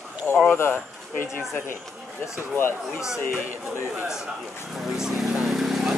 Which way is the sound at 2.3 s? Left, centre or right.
Left.